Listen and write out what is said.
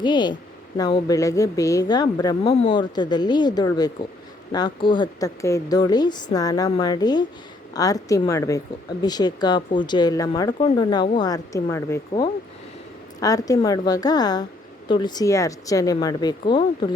ನಾವು ಬೆಳಗ್ಗೆ ಬೇಗ ಬ್ರಹ್ಮ ಮುಹೂರ್ತದಲ್ಲಿ ಎದ್ದೇಳಬೇಕು. 4:10ಕ್ಕೆ ಎದ್ದೇಳಿ ಸ್ನಾನ ಮಾಡಿ ಆರತಿ ಮಾಡಬೇಕು. ಅಭಿಷೇಕ ಪೂಜೆ ಎಲ್ಲ ಮಾಡಿಕೊಂಡು ನಾವು ಆರತಿ ಮಾಡಬೇಕು. ಆರತಿ ಮಾಡುವಾಗ ತುಳಸಿಯ ಅರ್ಚನೆ ಮಾಡಬೇಕು.